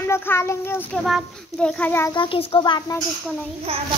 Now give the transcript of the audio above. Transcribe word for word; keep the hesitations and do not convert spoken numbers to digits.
हम लोग खा लेंगे, उसके बाद देखा जाएगा किसको बांटना है किसको नहीं।